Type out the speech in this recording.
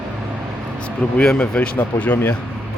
Spróbujemy wejść na poziomie.